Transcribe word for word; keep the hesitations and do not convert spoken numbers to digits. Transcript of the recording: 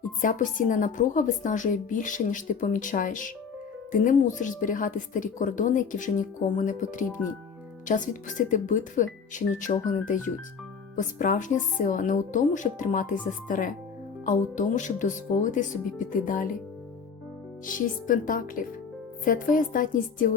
І ця постійна напруга виснажує більше, ніж ти помічаєш. Ти не мусиш зберігати старі кордони, які вже нікому не потрібні. Час відпустити битви, що нічого не дають. Бо справжня сила не у тому, щоб триматись за старе, а у тому, щоб дозволити собі піти далі. Шість пентаклів – це твоя здатність ділитися.